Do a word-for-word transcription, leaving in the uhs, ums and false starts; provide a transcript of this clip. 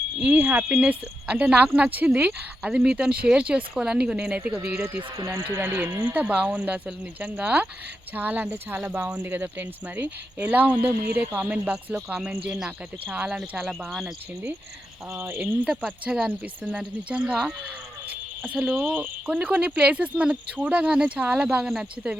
ఈ హ్యాపీనెస్ అంటే నాకు నచ్చింది, అది మీతో షేర్ చేసుకోవాలని ఇగో నేనైతే ఇక వీడియో తీసుకున్నాను. చూడండి ఎంత బాగుందో అసలు, నిజంగా చాలా అంటే చాలా బాగుంది కదా ఫ్రెండ్స్. మరి ఎలా ఉందో మీరే కామెంట్ బాక్స్లో కామెంట్ చేయండి. నాకైతే చాలా అంటే చాలా బాగా నచ్చింది. ఎంత పచ్చగా అనిపిస్తుంది అంటే నిజంగా అసలు కొన్ని కొన్ని ప్లేసెస్ మనకు చూడగానే చాలా బాగా నచ్చుతాయి.